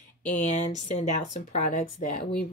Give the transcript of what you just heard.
and send out some products that we